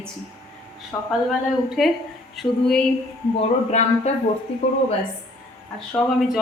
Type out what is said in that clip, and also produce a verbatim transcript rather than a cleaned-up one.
সকালবেলায় উঠে শুধু এই বড় ড্রামটা ভর্তি করবো ব্যাস, আর সব আমি।